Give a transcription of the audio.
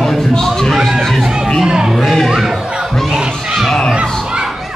Archer's chest, it says Big Red promotes jobs.